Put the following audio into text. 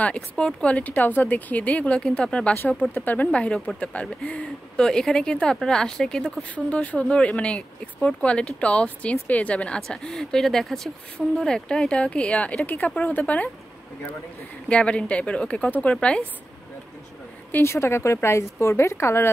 Export quality trouser দেখিয়ে দিই, এগুলো কিন্তু আপনার বাসাও পড়তে পারবেন, বাইরেও পড়তে পারবেন। তো এখানে কিন্তু আপনারা আসলে কিন্তু খুব সুন্দর সুন্দর মানে export quality tops jeans পেয়ে যাবেন। আচ্ছা, তো এটা দেখাচ্ছি খুব সুন্দর একটা, এটা কি কাপড় হতে পারে? গ্যাবার্ডিন টাইপের। ওকে, কত করে প্রাইস? 300 টাকা করে প্রাইস পড়বে। কালার।